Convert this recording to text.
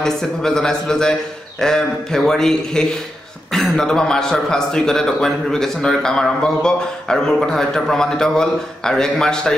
নিশ্চিতভাৱে জনাইছিলোঁ যে ফেব্ৰুৱাৰী শেষ নতুবা মাৰ্চৰ ফাৰ্ষ্ট উইকতে ডকুমেণ্ট ভেৰিফিকেশ্যনৰ কাম আৰম্ভ হ'ব আৰু মোৰ কথা সত্য প্ৰমাণিত হ'ল। আৰু 1 মাৰ্চ তাৰিখ।